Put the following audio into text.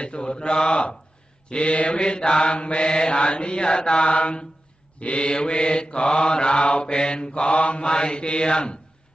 สุดรอบ ชีวิตังเมอนิยตัง ชีวิตของเราเป็นของไม่เที่ยง